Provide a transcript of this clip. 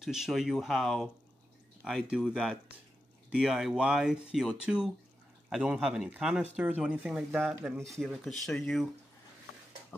To show you how I do that DIY CO2. I don't have any canisters or anything like that. Let me see if I could show you.